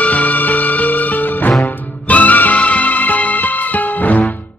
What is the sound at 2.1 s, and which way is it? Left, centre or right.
Music, left.